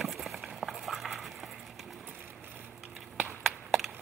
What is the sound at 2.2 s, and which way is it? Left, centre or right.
Boat, right.